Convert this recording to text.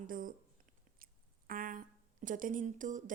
ಒಂದು ಜೊತೆ ನಿಂತು.